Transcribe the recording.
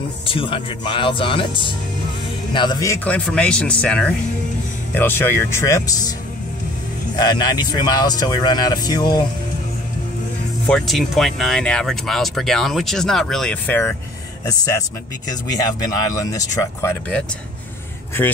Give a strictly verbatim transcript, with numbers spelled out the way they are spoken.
two hundred miles on it. Now the Vehicle Information Center, it'll show your trips, uh, ninety-three miles till we run out of fuel, fourteen point nine average miles per gallon, which is not really a fair assessment because we have been idling this truck quite a bit. Cruise